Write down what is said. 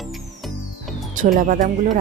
ছোলা বাদামগুলো।